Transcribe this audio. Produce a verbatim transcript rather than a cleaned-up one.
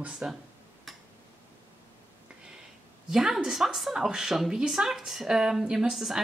Muster. Ja, und das war's dann auch schon. Wie gesagt, ähm, ihr müsst es